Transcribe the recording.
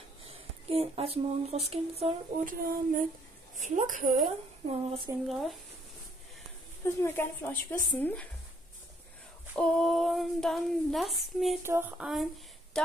Gehen, also morgen rausgehen soll oder mit Flocke morgen rausgehen soll. Das müssen wir gerne von euch wissen. Und dann lasst mir doch ein